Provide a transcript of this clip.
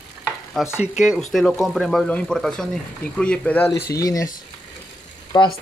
Así que usted lo compra en Babylon Importaciones, incluye pedales, sillines, pasta.